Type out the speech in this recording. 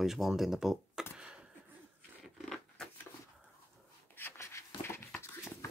Wand in the book.